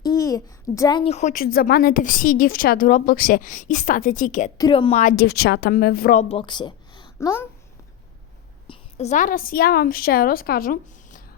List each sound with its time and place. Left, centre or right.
0.0 s a child's voice: centre; by 4.5 s left
4.5 s a child's voice: centre; by 6.2 s left
6.2 s a woman's voice: left
8.6 s a woman's voice: left